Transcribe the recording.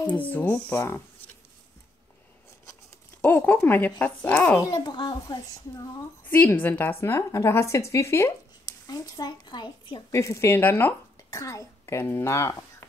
Super. Oh, guck mal, hier passt es auch. Wie viele brauche ich noch? 7 sind das, ne? Und du hast jetzt wie viel? 1, 2, 3, 4. Wie viel fehlen dann noch? 3. Genau.